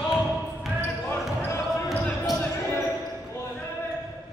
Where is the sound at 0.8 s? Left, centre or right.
Left.